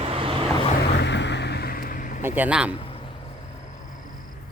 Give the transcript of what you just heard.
ไม่จะน้ำ